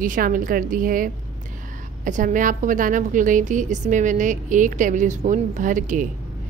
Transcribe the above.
शामिल कर दी है। अच्छा, मैं आपको बताना भूल गई थी, इसमें मैंने 1 टेबल स्पून भर के।